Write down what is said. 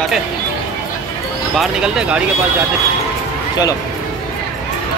बाहर निकलते, गाड़ी के पास जाते। चलो।